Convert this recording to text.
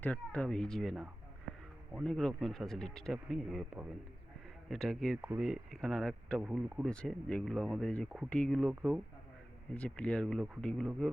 হিটারটা ভিজবে না। অনেক রকমের ফ্যাসিলিটিটা আপনি এভাবে পাবেন। এটাকে করে এখানে আর একটা ভুল করেছে, যেগুলো আমাদের এই যে খুঁটিগুলোকেও, এই যে প্লেয়ারগুলো খুঁটিগুলোকেও।